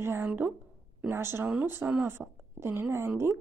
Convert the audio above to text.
اللي عنده من 10.5 فما فوق. إذا هنا عندي.